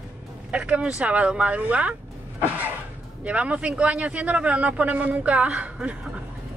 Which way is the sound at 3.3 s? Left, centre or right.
Centre.